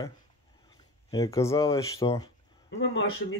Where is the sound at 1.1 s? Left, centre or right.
Centre.